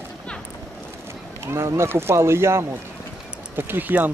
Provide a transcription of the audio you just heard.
Накопали яму. Таких ям.